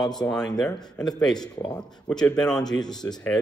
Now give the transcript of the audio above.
Lying there, and the face cloth, which had been on Jesus' head.